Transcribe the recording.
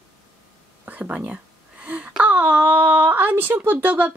Chyba nie. O, ale mi się podoba.